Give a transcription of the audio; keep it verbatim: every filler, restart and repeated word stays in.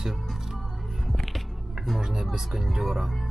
Можна і без кондьора.